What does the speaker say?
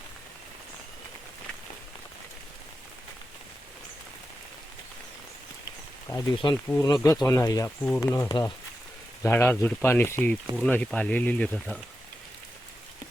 काही दिवसांत पूर्ण गच होणार या, पूर्ण असा झाडा झुडपानिशी पूर्ण अशी पालेलेली आता.